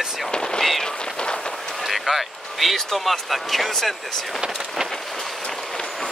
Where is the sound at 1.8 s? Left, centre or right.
Centre.